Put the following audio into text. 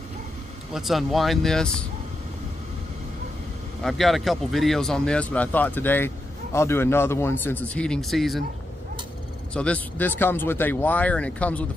Let's unwind this. I've got a couple videos on this, but I thought today I'll do another one since it's heating season. So this comes with a wire and it comes with a